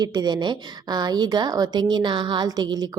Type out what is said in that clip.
ಇಟ್ಟಿದ್ದೇನೆ. ಈಗ ತೆಂಗಿನ ಹಾಲು ತೆಗಿಲಿಕ್ಕೆ.